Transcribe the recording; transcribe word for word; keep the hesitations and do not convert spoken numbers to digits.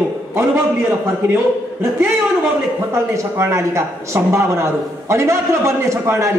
अनुभव लिएर फर्किने हो र त्यही अनुभवले खोतल्नेछ कर्णालीका सम्भावनाहरू, अनि मात्र बन्नेछ कर्णाली।